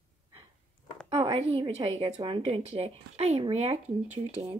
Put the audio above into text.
Oh, I didn't even tell you guys what I'm doing today. I am reacting to Dance.